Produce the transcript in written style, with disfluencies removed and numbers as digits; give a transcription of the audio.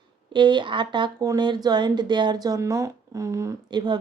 এই আটা কোণের জয়েন্ট দেওয়ার জন্য এভাবে।